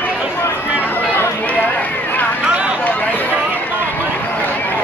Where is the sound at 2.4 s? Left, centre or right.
Centre.